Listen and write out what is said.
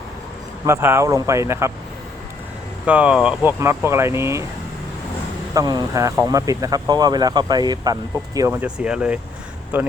มะพร้าวลงไปนะครับ ก็พวกน็อตพวกอะไรนี้ ต้องหาของมาปิดนะครับ เพราะว่าเวลาเข้าไปปั่นปุ๊บเกลียวมันจะเสียเลย ตัวนี้